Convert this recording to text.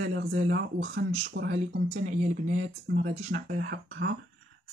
غزاله، واخا نشكرها لكم حتى نعيا البنات ما غاديش نعطيها حقها.